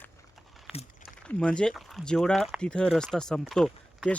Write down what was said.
म्हणजे जेवढा तिथं रस्ता संपतो ते.